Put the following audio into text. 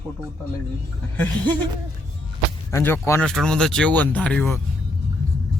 Photo ઉતાર લેજે. અને જો કોર્નરસ્ટોનમાં તો ચેવું અંધાર્યું હોય.